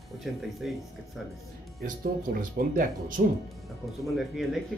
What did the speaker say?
86 quetzales. Esto corresponde a consumo. A consumo de energía eléctrica.